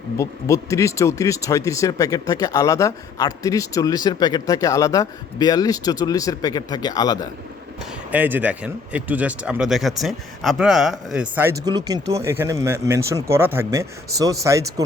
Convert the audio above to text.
32, 34, 36-এর packet থাকে আলাদা, 38, 40-এর packet থাকে আলাদা, 42, 44-এর প্যাকেট থাকে আলাদা। এই যে দেখেন, একটু জাস্ট আমরা দেখাচ্ছি, আপনারা সাইজগুলো কিন্তু এখানে মেনশন করা থাকবে। So size.